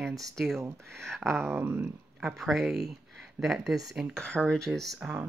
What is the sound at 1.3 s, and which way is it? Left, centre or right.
Speech, centre.